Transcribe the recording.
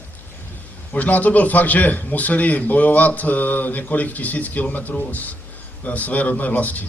Možná to byl fakt, že museli bojovat několik tisíc kilometrů od své rodné vlasti.